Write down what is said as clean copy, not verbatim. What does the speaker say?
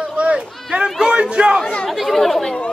Get him going, Josh!